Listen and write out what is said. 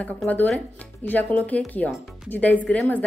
Na calculadora e já coloquei aqui, ó, de 10 gramas dá